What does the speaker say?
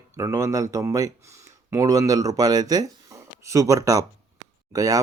290, 300 రూపాయలు అయితే super top. ఇంకా.